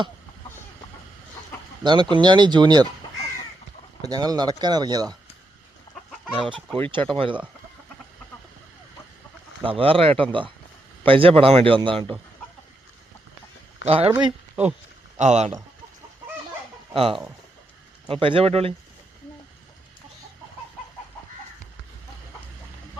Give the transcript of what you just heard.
ഇതാണ് കുഞ്ഞാണി ജൂനിയർ. അപ്പം ഞങ്ങൾ നടക്കാൻ ഇറങ്ങിയതാ. ഞാൻ കുറച്ച് കോഴിച്ചേട്ടന്മാരിതാ. ഇതാ വേറെ ഏട്ടൻ എന്താ പരിചയപ്പെടാൻ വേണ്ടി വന്നതാണ് കേട്ടോ. ആ എവിടെ പോയി? ഓ ആ വേണ്ട, ആ നിങ്ങൾ പരിചയപ്പെട്ടോളി.